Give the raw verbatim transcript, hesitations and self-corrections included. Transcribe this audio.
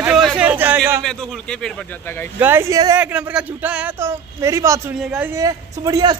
जो शेर जाएगा। मैं दो फुलके पेट भर जाता है गाइस। गाइस ये एक नंबर का झूठा है, तो मेरी बात सुनिए गाइस, ये बढ़िया।